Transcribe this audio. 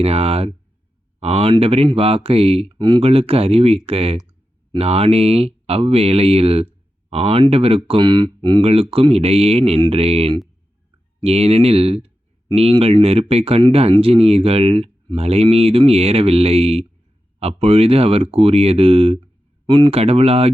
ஆண்டவரின் வாக்கை உங்களுக்கு அறிவிக்க நானே அவ்வேளையில் ஆண்டவருக்கும் உங்களுக்கும் இடையே நின்றேன். ஏனெனில் நீங்கள் நெருப்பைக் கண்டு அஞ்சினீர்கள், மலை மீதும் ஏறவில்லை. அப்பொழுது அவர் கூறியது, உன் கடவுளாகிய.